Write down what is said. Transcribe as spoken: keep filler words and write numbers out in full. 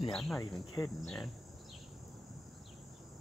Yeah, I'm not even kidding, man.